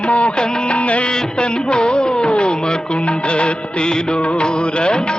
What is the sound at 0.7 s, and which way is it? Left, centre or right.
Music, left.